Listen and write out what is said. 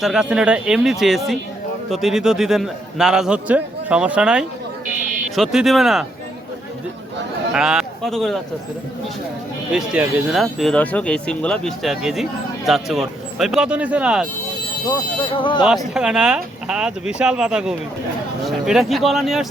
তার কাছ থেকে এটা এমনি চেয়েছি, তো তিনি তো দিতে নারাজ হচ্ছে, সমস্যা নাই। সত্যি দিবে না? কত করে যাচ্ছে আজকে? 20 টাকা কেজি না? প্রিয় দর্শক, এই সিমগুলা 20 টাকা কেজি যাচ্ছে। ভাই কত নিছেন আজ? 10 টাকা না? আজ বিশাল পাতাকপি। এটা কি কলা নিয়ে আসছে?